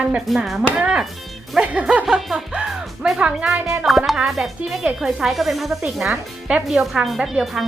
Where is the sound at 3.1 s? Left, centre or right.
Right.